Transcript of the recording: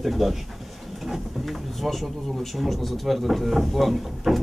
Так далі. І з вашого дозволу, якщо можна затвердити план.